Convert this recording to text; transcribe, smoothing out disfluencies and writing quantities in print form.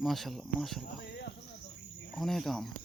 মাশাল্লাহ মাশাল্লাহ, অনেক আম।